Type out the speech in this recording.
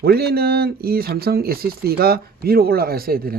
원래는 이 삼성 SSD가 위로 올라가 있어야 되는.